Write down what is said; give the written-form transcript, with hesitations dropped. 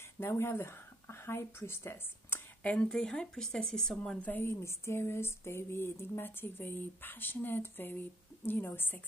Now we have the High Priestess. And the High Priestess is someone very mysterious, very enigmatic, very passionate, very, you know, sexy.